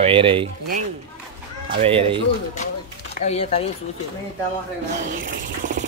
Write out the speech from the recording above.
A ver, ey. A ver, ey. Oye, está bien sucio. Necesitamos arreglar ahí.